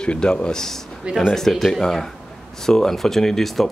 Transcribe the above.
Without anesthetic. Sedation, yeah. So unfortunately, this dog.